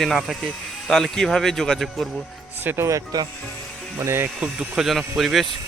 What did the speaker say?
না থাকে তাহলে কিভাবে যোগাযোগ করব, সেটাও একটা মানে খুব দুঃখজনক পরিবেশ।